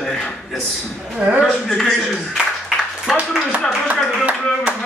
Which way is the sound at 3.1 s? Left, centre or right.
Centre.